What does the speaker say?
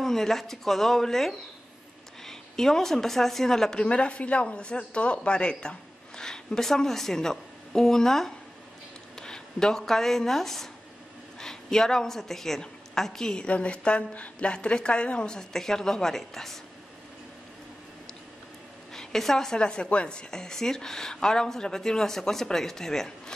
Un elástico doble y vamos a empezar haciendo la primera fila, vamos a hacer todo vareta. Empezamos haciendo una, dos cadenas y ahora vamos a tejer. Aquí donde están las tres cadenas vamos a tejer dos varetas. Esa va a ser la secuencia, es decir, ahora vamos a repetir una secuencia para que ustedes vean.